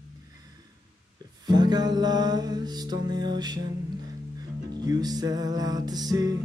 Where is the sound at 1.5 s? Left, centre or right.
Centre.